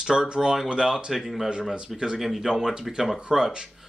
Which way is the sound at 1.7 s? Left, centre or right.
Right.